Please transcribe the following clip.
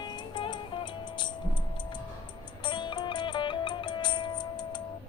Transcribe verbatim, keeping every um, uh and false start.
(no speech)